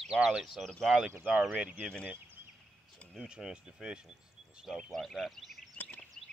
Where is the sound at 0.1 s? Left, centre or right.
Centre.